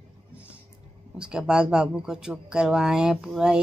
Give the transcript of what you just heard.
उसके बाद बाबू को चुप करवाएं पूरा।